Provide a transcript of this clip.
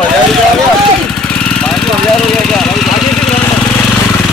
1000 रुपया हो गया, 500 1000 हो गया क्या?